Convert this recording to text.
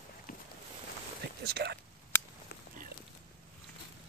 Take this guy.